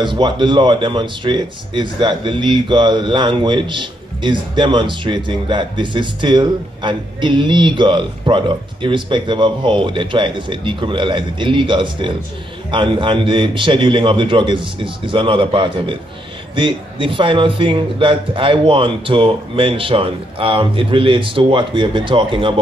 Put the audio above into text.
What the law demonstrates is that the legal language is demonstrating that this is still an illegal product, irrespective of how they try to say decriminalize it, illegal still. And the scheduling of the drug is another part of it. The final thing that I want to mention, it relates to what we have been talking about.